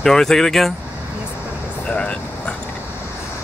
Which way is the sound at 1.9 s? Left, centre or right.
Centre.